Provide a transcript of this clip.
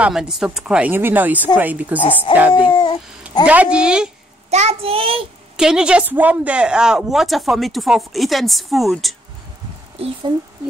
And he stopped crying. Even now he's crying because he's starving. Daddy! Daddy! Can you just warm the water for me for Ethan's food? Ethan, you.